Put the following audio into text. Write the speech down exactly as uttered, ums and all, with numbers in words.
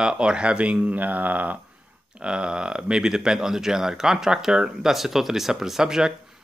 or having uh, uh, maybe depend on the general contractor. That's a totally separate subject.